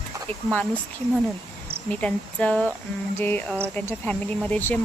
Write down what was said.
एक माणुसकी म्हणून मी त्यांचं म्हणजे त्यांच्या फॅमिलीमध्ये जे.